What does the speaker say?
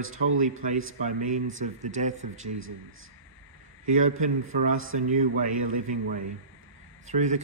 Holy place by means of the death of Jesus. He opened for us a new way, a living way, through the